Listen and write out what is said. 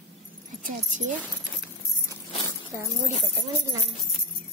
வச்சாச்சு. இப்போ மூடி போட்டு மூடிடலாம்.